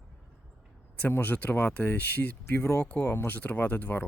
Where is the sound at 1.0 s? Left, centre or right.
Left.